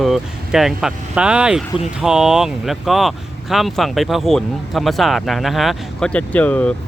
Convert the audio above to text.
แกงปักใต้คุณทอง แล้วก็ข้ามฝั่งไปพหลธรรมศาสตร์นะฮะก็จะเจอ